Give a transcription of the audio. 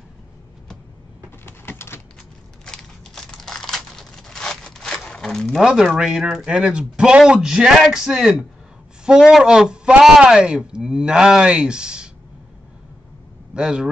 Another Raider, and it's Bo Jackson. 4 of 5. Nice. That's